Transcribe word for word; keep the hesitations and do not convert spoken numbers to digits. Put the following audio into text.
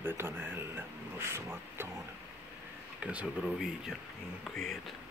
Betonelle, rosso mattone, che si grovigliano, inquiete.